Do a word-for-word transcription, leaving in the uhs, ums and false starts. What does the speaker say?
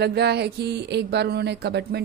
लग रहा है कि एक बार उन्होंने कमिटमेंट।